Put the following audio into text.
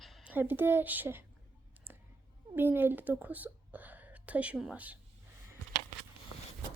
Ha, bir de şey 1059 taşım var.